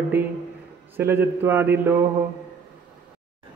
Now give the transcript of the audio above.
शिलाजत्वादि लोह।